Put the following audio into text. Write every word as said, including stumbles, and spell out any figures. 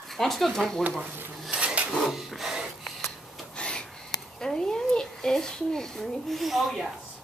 Why don't you go dump water buckets or something? Are you having issue breathing? Oh, yes.